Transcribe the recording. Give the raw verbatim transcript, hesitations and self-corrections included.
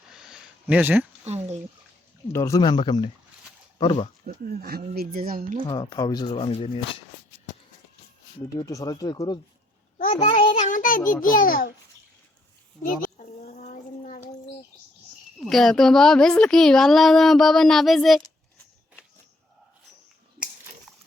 নিয়ে আসে। ধর, তুমি আনবা কেমনে পারবা? বিদ্যে যাব না। হ্যাঁ, ফাও ভিজে যাবো, আমি যে নিয়ে আসি। ভিডিও একটু সরাই টরাই করো। ও দাঁড়া, এটা আমাদের দিয়ে দাও। তোমার বাবা ভেজল কি? আল্লাহ, তোমার বাবা না ভেজে।